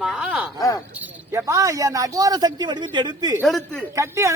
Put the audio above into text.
எப்பா என் அகோர சக்தி வடிவத்தை எடுத்து கட்டி.